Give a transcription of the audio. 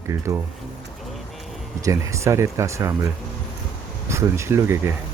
길도 이젠 햇살의 따스함을 푸른 실록에게.